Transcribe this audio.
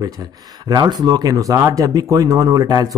Raoult's law के अनुसार जब भी कोई नॉन वोलेटाइल।